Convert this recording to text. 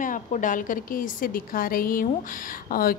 मैं आपको डाल करके इसे दिखा रही हूँ।